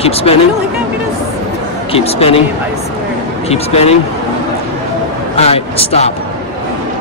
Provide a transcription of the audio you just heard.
Keep spinning. I feel like I'm gonna Keep spinning. I swear. Keep spinning. All right, stop.